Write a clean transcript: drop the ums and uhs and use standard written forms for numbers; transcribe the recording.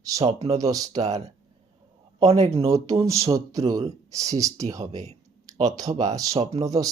স্বপ্নদ্রষ্টার অনেক নতুন শত্রুর সৃষ্টি হবে, অথবা স্বপ্নদ্রষ্টা।